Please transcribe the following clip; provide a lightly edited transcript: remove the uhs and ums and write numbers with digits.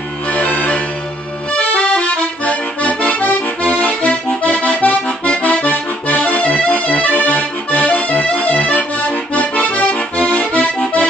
(no speech)